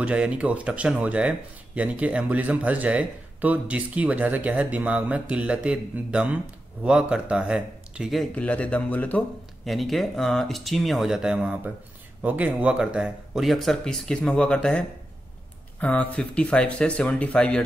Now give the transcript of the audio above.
जाए, यानी कि ऑब्स्ट्रक्शन हो जाए, यानी कि एम्बोलिज्म फंस जाए, तो जिसकी वजह से क्या है, दिमाग में किल्लत दम हुआ करता है। ठीक है, किल्लत दम बोले तो यानी कि इस्चीमिया हो जाता है वहाँ पर, ओके, हुआ करता है। और ये अक्सर किस किस में हुआ करता है, 55 से 75 ईयर।